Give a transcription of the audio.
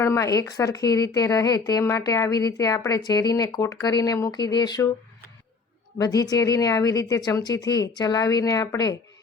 એક સરખી રીતે રહે તે માટે આવી રીતે આપણે ચેરીને કોટ કરીને મૂકી દઈશું. બધી ચેરીને આવી રીતે ચમચીથી ચલાવીને આપણે.